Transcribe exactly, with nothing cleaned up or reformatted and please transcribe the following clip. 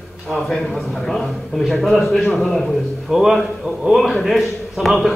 آه، فاهم قصد حضرتك. آه، فمش هيطلع situation، هيطلع F O S. فهو هو ما خدهاش somehow.